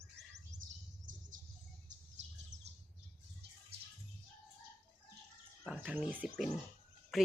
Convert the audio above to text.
ฝั่งทางนี้สิเป็น